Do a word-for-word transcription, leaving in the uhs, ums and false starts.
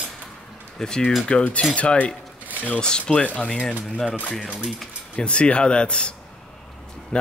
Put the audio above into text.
If you go too tight, it'll split on the end and that'll create a leak. You can see how that's